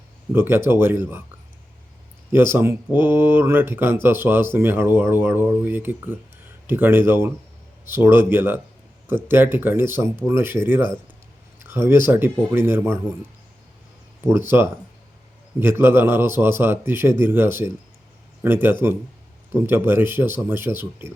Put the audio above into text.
डोक्याचा वरील भाग, या संपूर्ण ठिकाणचा श्वास तुम्ही हळूहळू हळूहळू एक एक ठिकाणी जाऊन सोडत गेलात तर त्या ठिकाणी संपूर्ण शरीरात हवेसाठी पोकळी निर्माण होऊन पुढचा घेतला जाणारा श्वास हा अतिशय दीर्घ असेल आणि त्यातून तुमच्या बऱ्याचशा समस्या सुटतील.